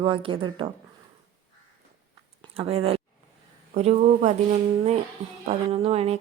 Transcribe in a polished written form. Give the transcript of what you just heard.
ഒഴിവാക്കിയത് കേട്ടോ. അപ്പോൾ ഏതായാലും ഒരു 11 മണി.